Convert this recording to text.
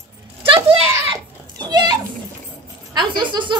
Chocolate! Yes! Ang sususu.